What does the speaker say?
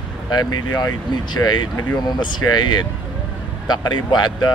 1,5 مليون شهيد، 1.5 مليون شهيد تقريبا. واحد.